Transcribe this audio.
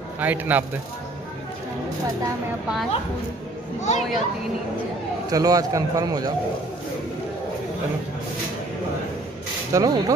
Height नाप दे। पता है मेरा 5 फुट 2 या 3 इंच है। चलो आज कंफर्म हो जाओ, चलो चलो उठो।